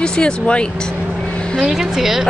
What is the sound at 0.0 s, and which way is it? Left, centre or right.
Speech, centre.